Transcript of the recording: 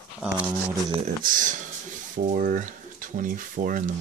What is it? It's 4:24 in the